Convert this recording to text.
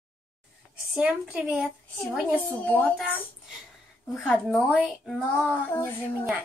Всем привет! Сегодня суббота, выходной, но не для меня.